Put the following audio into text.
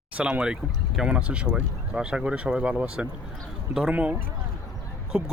আসসালামু আলাইকুম, কেমন আছেন সবাই? তো আশা করি সবাই ভালো আছেন। ধর্ম খুব।